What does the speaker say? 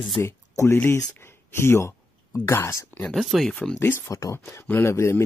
Kurelease hiyo gas. And that's why from this photo mnaona vile.